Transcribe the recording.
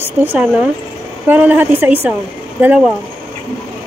To sana. Pero lahat isa-isa. Dalawa.